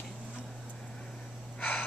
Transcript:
(no speech)